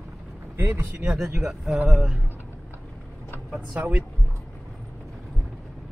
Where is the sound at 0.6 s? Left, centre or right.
Right.